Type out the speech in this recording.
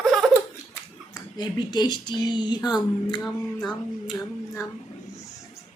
Heavy tasty. Hum hum hum hum hum.